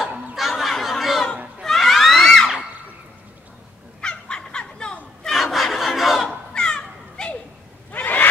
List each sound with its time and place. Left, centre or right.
0.4 s a sound: centre
1.6 s cat: centre
2.2 s screaming: centre
4.0 s fowl: centre
5.3 s battle cry: centre
6.5 s a sound: centre
7.9 s neigh: left